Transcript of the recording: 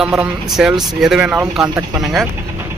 விளம்பரம், சேல்ஸ் எது வேணாலும் கான்டாக்ட் பண்ணுங்கள்.